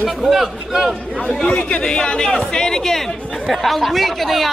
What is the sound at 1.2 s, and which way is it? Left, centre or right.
Speech, left.